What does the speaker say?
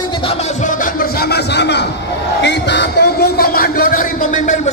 Kita maksimalkan bersama-sama. Kita tunggu komando dari pemimpin.